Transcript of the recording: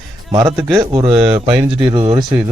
மரத்துக்கு ஒரு 15 to 20 வருஷம் இது.